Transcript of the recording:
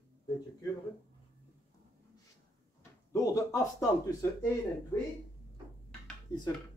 Beetje curve. Door de afstand tussen 1 en 2 is er.